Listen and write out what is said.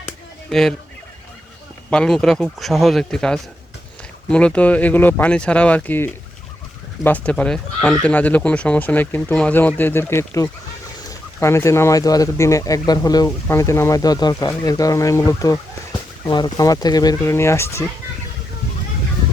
এর পালন করা খুব সহজ একটি কাজ। মূলত এগুলো পানি ছাড়াও আর কি বাঁচতে পারে, পানিতে না দিলেও কোনো সমস্যা নেই, কিন্তু মাঝে মধ্যে এদেরকে একটু পানিতে নামায় দেওয়া, দিনে একবার হলেও পানিতে নামায় দেওয়া দরকার। এর কারণে আমি মূলত আমার খামার থেকে বের করে নিয়ে আসছি।